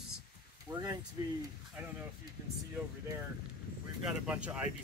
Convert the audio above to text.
We're going to be, I don't know if you can see over there, we've got a bunch of ivy.